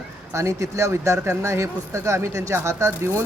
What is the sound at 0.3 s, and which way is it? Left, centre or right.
Speech, right.